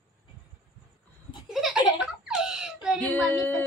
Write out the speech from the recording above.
मेरी मम्मी।